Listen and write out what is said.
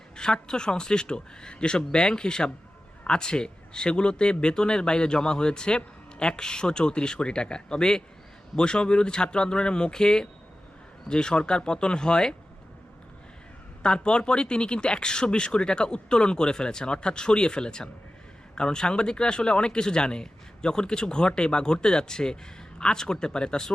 স্বার্থ সংশ্লিষ্ট যেসব ব্যাংক হিসাব আছে সেগুলোতে বেতনের বাইরে জমা হয়েছে 134 কোটি টাকা। তবে বৈষম্য বিরোধী ছাত্র আন্দোলনের মুখে যে সরকার পতন হয় তারপরপরই তিনি কিন্তু 120 কোটি টাকা উত্তোলন করে ফেলেছেন, অর্থাৎ সরিয়ে ফেলেছেন। কারণ সাংবাদিকরা আসলে অনেক কিছু জানে, যখন কিছু ঘটে বা ঘটতে যাচ্ছে আঁচ করতে পারে, তার।